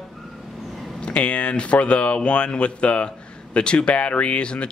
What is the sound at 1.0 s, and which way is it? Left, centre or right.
Speech, left.